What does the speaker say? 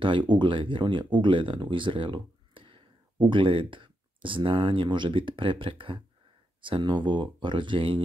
Taj ugled, jer on je ugledan u Izraelu. Ugled, znanje može biti prepreka za novo rođenje.